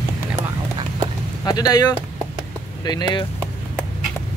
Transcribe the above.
Ini mau apa? Aduh dah yuk. Udah ini yuk.